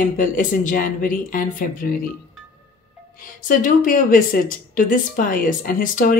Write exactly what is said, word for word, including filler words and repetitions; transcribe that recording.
Temple is in January and February. So do pay a visit to this pious and historic